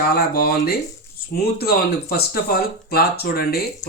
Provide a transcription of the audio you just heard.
చాలా బాగుంది, స్మూత్గా ఉంది. First of all cloth చూడండి.